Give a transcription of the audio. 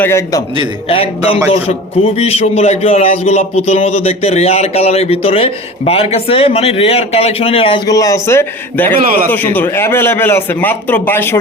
টাকা একদম। জি। একদম। 2200। দর্শক, খুবই সুন্দর একজোড়া রাসগোল্লা, পুতুলের মতো দেখতে, রেয়ার কালারের ভিতরে। ভাইয়ের কাছে মানে রেয়ার কালেকশনের রাসগোল্লা আছে, দেখেন কত Available আজকে। সুন্দর, অ্যাভেলেবেল আছে, মাত্র 2200।